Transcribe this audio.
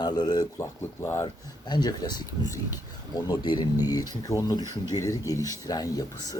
Kenarları, kulaklıklar, bence klasik müzik, onun o derinliği, çünkü onun o düşünceleri geliştiren yapısı.